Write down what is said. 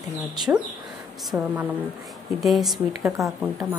తినవచ్చు. సో మనం ఇదే స్వీట్గా కాకుండా.